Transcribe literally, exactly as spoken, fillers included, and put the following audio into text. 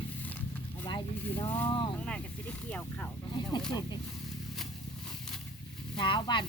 สบายดีพี่น้อง น้องนั่นก็สิได้เกี่ยวเข่าก็ไม่ต้อง ชาวบ้าน